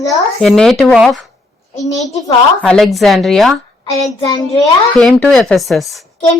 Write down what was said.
A native of Alexandria, came to Ephesus.